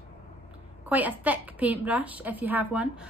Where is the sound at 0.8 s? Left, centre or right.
Centre.